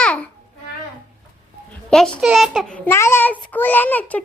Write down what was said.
ಎಷ್ಟು ಲೇಟ್? ನಾಳೆ ಸ್ಕೂಲ್ ಏನು?